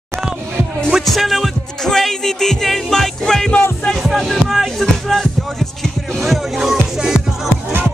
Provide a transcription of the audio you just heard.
We're chilling with crazy DJ Mike Ramos. Say something, Mike, to the Yo, just keeping it real, you know what I'm saying? That's how we do.